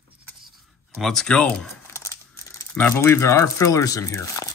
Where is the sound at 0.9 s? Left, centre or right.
Centre.